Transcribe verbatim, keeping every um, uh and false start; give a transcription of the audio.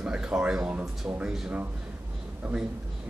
A carry on of Tony's, you know. I mean,